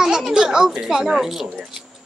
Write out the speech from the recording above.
That big old fellow. Animal, yeah.